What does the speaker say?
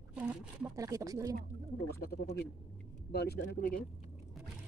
Oo nga, baka talakitok siguro yun. Bawas dakto ko pagin. Balis daan tuloy kayo.